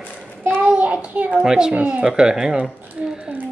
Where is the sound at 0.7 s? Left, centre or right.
Right.